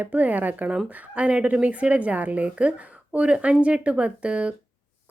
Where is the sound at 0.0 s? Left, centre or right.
Right.